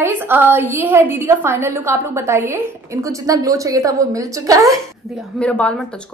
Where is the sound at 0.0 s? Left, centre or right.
Centre.